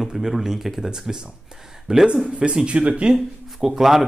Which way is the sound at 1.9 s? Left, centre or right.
Right.